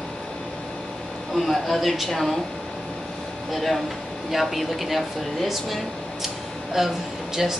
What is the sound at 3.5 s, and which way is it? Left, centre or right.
Speech, centre.